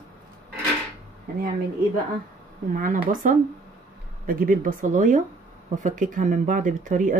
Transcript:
هنعمل إيه بقى؟ ومعانا بصل، بجيب البصلايه وافككها من بعض بالطريقة.